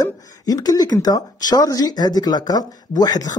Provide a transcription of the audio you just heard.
يمكن لك انت تشارجي هذيك la carte بواحد.